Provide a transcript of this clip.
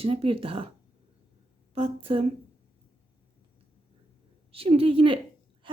İçine bir daha battım. Şimdi yine.